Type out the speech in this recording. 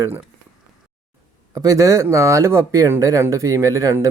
വരുന്നത്. അപ്പോൾ ഇത് 4 പപ്പിയുണ്ട്, 2 ഫീമെയിൽ 2.